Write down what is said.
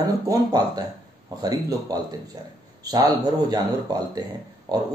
जानवर कौन पालता है? गरीब लोग पालते हैं बेचारे, साल भर वो जानवर पालते हैं और।